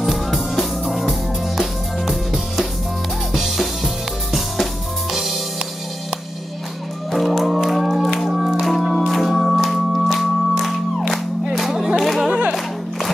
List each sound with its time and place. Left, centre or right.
0.0 s music: centre
7.1 s music: centre